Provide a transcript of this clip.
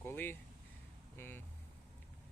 Коли.